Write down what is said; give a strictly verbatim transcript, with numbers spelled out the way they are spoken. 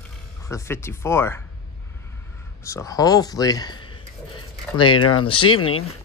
for the fifty-four. So hopefully later on this evening,